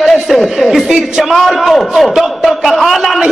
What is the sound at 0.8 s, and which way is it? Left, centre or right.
Speech, centre.